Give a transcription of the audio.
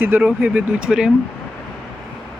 Ці дороги ведуть в Рим.